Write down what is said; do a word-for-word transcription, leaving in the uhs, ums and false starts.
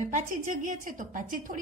પાછી જગ્યા છે તો પાછી થોડી.